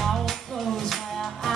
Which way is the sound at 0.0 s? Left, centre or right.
Centre.